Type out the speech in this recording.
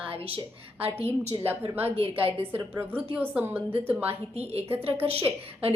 આવી છે. આ ટીમ જિલ્લાભરમાં ગેરકાયદેસર પ્રવૃત્તિઓ સંબંધિત માહિતી એકત્ર કરશે અને